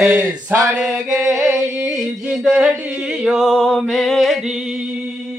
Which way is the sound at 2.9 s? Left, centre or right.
Centre.